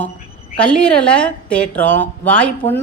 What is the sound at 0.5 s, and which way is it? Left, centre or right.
A woman's voice, centre.